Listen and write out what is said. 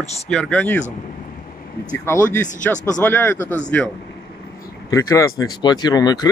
Творческий организм. И технологии сейчас позволяют это сделать. Прекрасно эксплуатируемый.